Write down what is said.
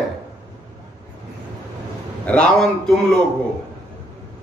रावण तुम लोग हो।